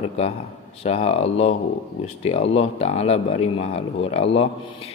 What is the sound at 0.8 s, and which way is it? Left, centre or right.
Speech, left.